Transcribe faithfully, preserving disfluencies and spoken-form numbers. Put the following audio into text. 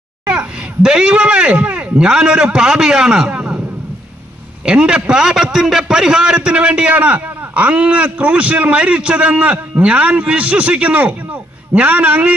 ദൈവമേ, ഞാനൊരു പാപിയാണ്. എന്റെ പാപത്തിന്റെ പരിഹാരത്തിന് വേണ്ടിയാണ് അങ്ങ് ക്രൂശിൽ മരിച്ചതെന്ന് ഞാൻ വിശ്വസിക്കുന്നു. ഞാൻ അങ്ങ്.